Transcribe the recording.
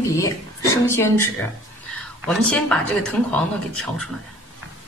笔、生宣纸，我们先把这个藤筐呢给挑出来。